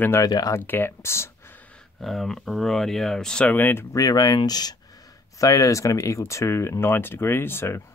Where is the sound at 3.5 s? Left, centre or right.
Left.